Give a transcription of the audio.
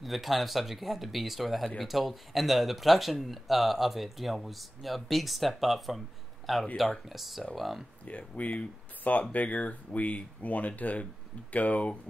The kind of subject it had to be, story that had to be told, and the production of it, you know, was a big step up from Out of Darkness. So, yeah, we thought bigger. We wanted to go.